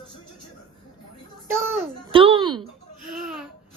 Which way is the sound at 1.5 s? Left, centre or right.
Centre.